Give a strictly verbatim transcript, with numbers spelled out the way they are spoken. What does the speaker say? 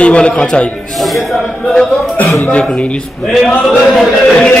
বলে কাঁচা ইলিশ। দেখুন ইলিশ।